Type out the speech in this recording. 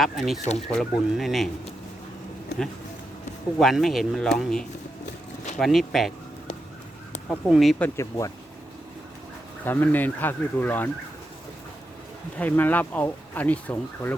รับอานิสงส์ผลบุญแน่ๆนะ ทุกวันไม่เห็นมันร้องอย่างนี้ วันนี้แปลก เพราะพรุ่งนี้เปิ้นจะบวช สามเณรภาคฤดูร้อน ไทยมารับเอาอานิสงส์ผล